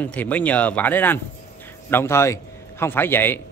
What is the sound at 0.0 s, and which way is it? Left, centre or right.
A man's voice, centre.